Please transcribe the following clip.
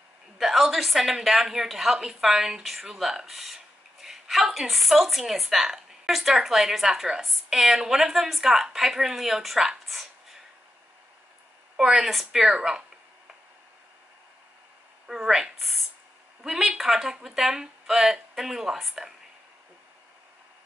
The elders send him down here to help me find true love. How insulting is that? There's Darklighters after us, and one of them's got Piper and Leo trapped. Or in the spirit realm. Right. We made contact with them, but then we lost them.